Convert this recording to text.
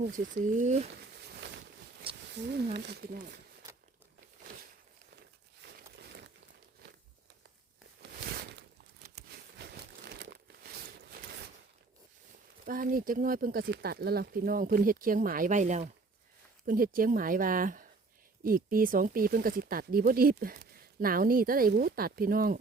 ซื่อๆ โอ้ งามค่ะพี่น้อง ป่านี่จักหน่อยเพิ่นก็สิตัดแล้วล่ะพี่น้อง เพิ่นเฮ็ดเคียงหมายไว้แล้ว เพิ่นเฮ็ดเคียงหมายว่า อีกปี 2 ปีเพิ่นก็สิตัด ดีบ่ดี หนาวนี่ตะไดบูตัดพี่น้อง